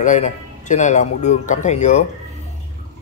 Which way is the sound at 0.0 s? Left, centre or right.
Left.